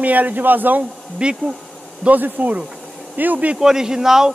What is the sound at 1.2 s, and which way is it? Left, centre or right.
Speech, right.